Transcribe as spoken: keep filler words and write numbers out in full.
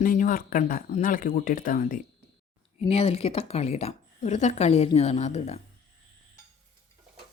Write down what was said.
ഇനി വറക്കണ്ട, ഒന്ന് ഇളക്കി കൂട്ടിയെടുത്താൽ മതി. ഇനി അതിലേക്ക് തക്കാളി ഇടാം. ഒരു തക്കാളി അരിഞ്ഞതാണ്, അതിടാം.